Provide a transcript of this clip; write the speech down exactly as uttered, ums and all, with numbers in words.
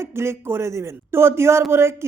Click করে দিবেন। তো দেওয়ার পরে।